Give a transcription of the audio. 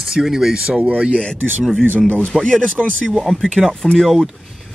To you anyway, so yeah, do some reviews on those. But yeah, let's go and see what I'm picking up from the old